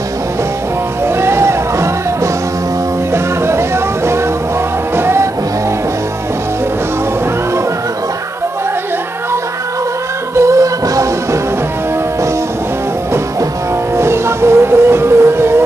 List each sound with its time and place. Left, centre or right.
1.0 s music: right
3.1 s music: right
10.3 s music: right
13.9 s music: right